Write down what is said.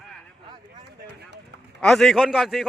เอาสี่คนก่อนสี่คน